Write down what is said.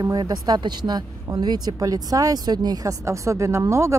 Мы достаточно, вон, видите, полицаи, сегодня их особенно много.